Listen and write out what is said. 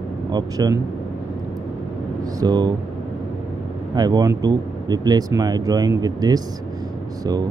option. So I want to replace my drawing with this. So